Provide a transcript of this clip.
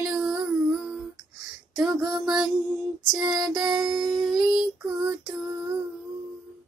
ತೂಗುಮಂಚದಲ್ಲಿ ಕೂತು.